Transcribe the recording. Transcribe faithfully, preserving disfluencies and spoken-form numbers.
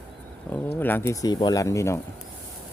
โอ้หลังที่สี่บอลันพี่น้อง